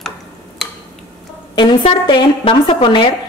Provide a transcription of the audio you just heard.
En un sartén vamos a poner